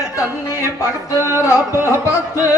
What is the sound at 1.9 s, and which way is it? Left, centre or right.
Music, left.